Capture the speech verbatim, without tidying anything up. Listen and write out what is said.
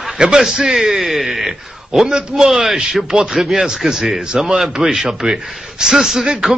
Eh ben c'est... Honnêtement, je sais pas très bien ce que c'est. Ça m'a un peu échappé. Ce serait comme